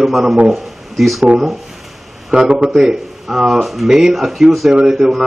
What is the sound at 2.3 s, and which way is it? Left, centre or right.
Speech, right.